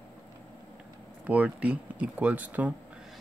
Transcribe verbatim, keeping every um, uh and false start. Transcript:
forty equals to.